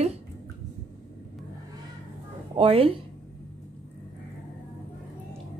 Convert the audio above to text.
Oil.